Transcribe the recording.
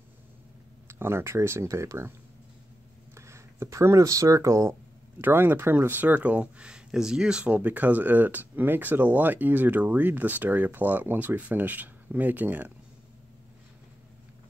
On our tracing paper. The primitive circle, drawing the primitive circle is useful because it makes it a lot easier to read the stereoplot once we've finished making it.